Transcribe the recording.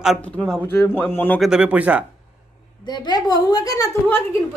ଆର୍ ତୁମେ ଭାବୁଛ ଯେ ମନକେ ଦେବେ ପଇସା? ଦେବେ ବହୁଆକେ ନା ତୁମକେ କିନ।